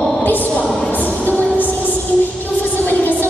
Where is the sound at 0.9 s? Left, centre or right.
Left.